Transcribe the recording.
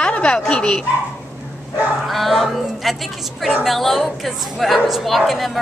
About Petie? I think he's pretty mellow because I was walking him